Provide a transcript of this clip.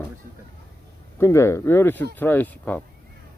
근데 where is trisikad?